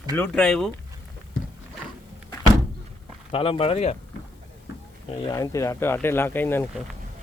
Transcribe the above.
Blue drive తాళం పడదుగా, అంతే అటు అటే లాక్ అయింది అనుకో.